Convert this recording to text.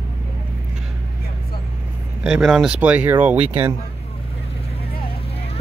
They've been on display here all weekend.